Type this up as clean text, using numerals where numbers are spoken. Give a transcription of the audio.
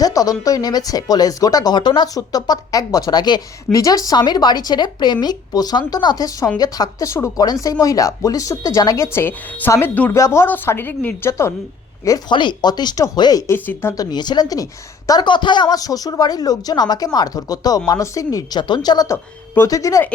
তদন্তই নেমেছে পুলিশ। গোটা ঘটনার সূত্রপাত এক বছর আগে। নিজের স্বামীর বাড়ি ছেড়ে প্রেমিক প্রশান্ত নাথের সঙ্গে থাকতে শুরু করেন সেই মহিলা। পুলিশ সূত্রে জানা গেছে, স্বামীর দুর্ব্যবহার ও শারীরিক নির্যাতন এর ফলেই অতিষ্ঠ হয়েই এই সিদ্ধান্ত নিয়েছিলেন তিনি। তার কথায়, আমার শ্বশুর বাড়ির লোকজন আমাকে মারধর করতো, মানসিক নির্যাতন চালাতো। প্রতিদিনের।